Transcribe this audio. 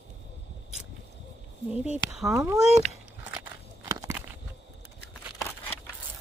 Maybe palmwood?